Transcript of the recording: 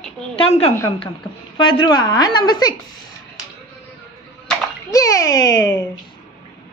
Come, come, come, come, come. For Dhruva, number 6. Yes.